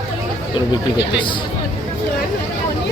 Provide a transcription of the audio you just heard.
করে বিক্রি করতেছে।